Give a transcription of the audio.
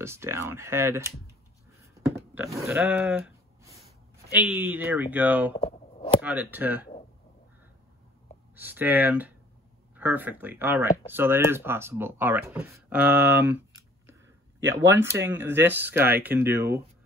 This down, head. Da, da, da. Hey, there we go. Got it to stand perfectly. All right, so that is possible. All right. Yeah, one thing this guy can do